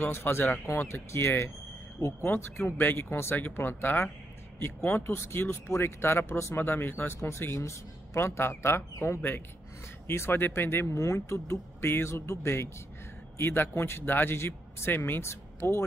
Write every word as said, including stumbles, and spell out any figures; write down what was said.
Vamos fazer a conta que é o quanto que um bag consegue plantar e quantos quilos por hectare aproximadamente nós conseguimos plantar, tá? Com o bag. Isso vai depender muito do peso do bag e da quantidade de sementes por